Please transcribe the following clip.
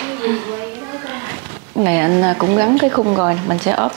Này anh cũng gắn cái khung rồi, mình sẽ ốp.